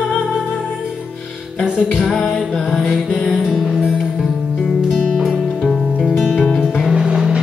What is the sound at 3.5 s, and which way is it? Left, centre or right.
Music, centre.